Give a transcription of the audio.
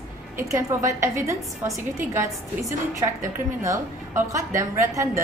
It can provide evidence for security guards to easily track the criminal or caught them red-handed.